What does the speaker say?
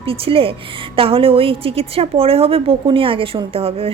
পিছলে, তাহলে ওই চিকিৎসা পরে হবে, বকুনি আগে শুনতে হবে।